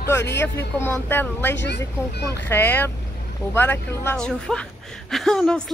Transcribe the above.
عليا في les commentaires، الله يجازيكم كل خير وبارك الله. شوفوا أنا.